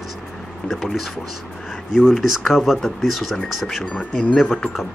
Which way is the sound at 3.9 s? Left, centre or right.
Left.